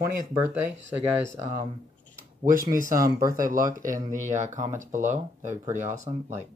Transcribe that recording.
20th birthday. So guys, wish me some birthday luck in the comments below. That'd be pretty awesome. Like,